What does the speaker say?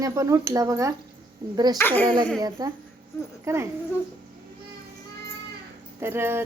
पण उठला बघा, ब्रश करायला लागली आता का नाही. तर.